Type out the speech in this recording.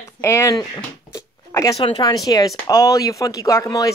And I guess what I'm trying to say is all you funky guacamoles.